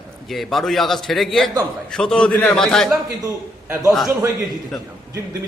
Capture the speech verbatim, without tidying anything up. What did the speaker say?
যে বারোই আগস্ট হেরে গিয়ে একদম তাই। সতেরো দিনের মাথায় হেরে গেছিলাম, কিন্তু দশ জন হয়ে গিয়ে জিতেছিলাম।